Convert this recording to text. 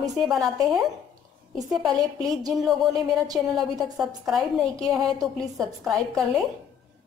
इसे बनाते हैं। इससे पहले प्लीज़ जिन लोगों ने मेरा चैनल अभी तक सब्सक्राइब नहीं किया है तो प्लीज़ सब्सक्राइब कर लें।